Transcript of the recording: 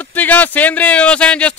పూర్తిగా సేంద్రియ వ్యవసాయం చేస్తున్నారు.